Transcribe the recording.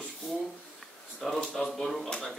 Rusku, starosta sboru a také.